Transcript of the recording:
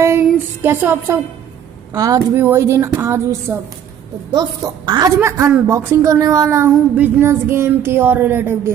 Friends, कैसे हो आप सब? आज भी वही दिन, आज भी सब। तो दोस्तों आज मैं अनबॉक्सिंग करने वाला हूँ बिजनेस गेम की और रिलेटिव गेम।